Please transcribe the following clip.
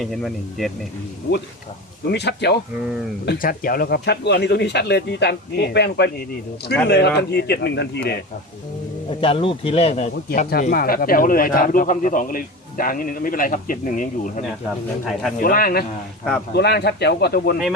เห็นมันนี่7นี่ อู้ตรงนี้ชัดเจ๋ว นี่ชัดแจ๋วแล้วครับ ชัดกว่านี่ตรงนี้ชัดเลยที่อาจารย์โปะแป้งลงไป นี่ดู ขึ้นเลยครับทันที71ทันทีเลย อาจารย์รูปทีแรกน่ะ โอ้เกียรติชัดมากเลยครับ ชัดแจ๋วเลยอาจารย์ไปดูคำที่สองก็เลยจางนิดนึงก็ไม่เป็นไรครับ71ยังอยู่นะครับ ครับยังถ่ายทันอยู่ ตัวล่างนะ ครับ ตัวล่างชัดแจ๋วกว่าตัวบน